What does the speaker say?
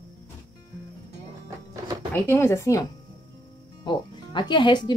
Aí tem uns assim, ó. Ó, aqui é resto de